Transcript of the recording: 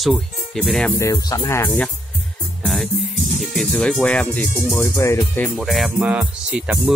Sùi thì bên em đều sẵn hàng nhá. Đấy, thì phía dưới của em thì cũng mới về được thêm một em C80.